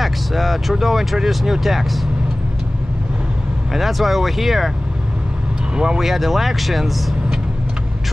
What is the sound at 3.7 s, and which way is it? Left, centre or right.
Speech, centre.